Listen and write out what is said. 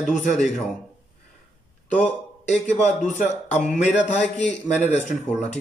दूसरा देख रहा हूँ। तो एक के बाद दूसरा। अब मेरा था कि मैंने रेस्टोरेंट खोलना, ठीक।